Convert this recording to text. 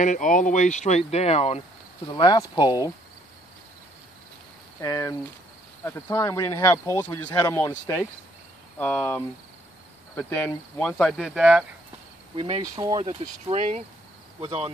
It all the way straight down to the last pole. And at the time we didn't have poles, we just had them on stakes. But then once I did that, we made sure that the string was on.